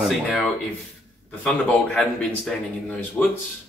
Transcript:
See now, if the Thunderbolt hadn't been standing in those woods,